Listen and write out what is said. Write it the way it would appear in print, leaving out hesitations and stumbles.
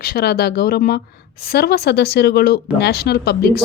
ಅಧ್ಯಕ್ಷರಾದ ಗೌರಮ್ಮ, ಸರ್ವ ಸದಸ್ಯರುಗಳು, ನ್ಯಾಷನಲ್ ಪಬ್ಲಿಕ್.